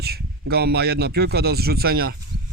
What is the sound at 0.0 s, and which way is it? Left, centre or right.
A man's voice, right.